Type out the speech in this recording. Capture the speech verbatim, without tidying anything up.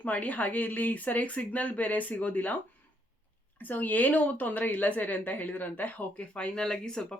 ಮಾಡಿ. ಹಾಗೆ ಇಲ್ಲಿ ಸರಿಯಾಗಿ ಸಿಗ್ನಲ್ ಬೇರೆ ಸಿಗೋದಿಲ್ಲ. ಸೊ ಏನೂ ತೊಂದರೆ ಇಲ್ಲ ಸರಿ ಅಂತ ಹೇಳಿದ್ರಂತೆ. ಓಕೆ, ಫೈನಲ್ ಆಗಿ ಸ್ವಲ್ಪ.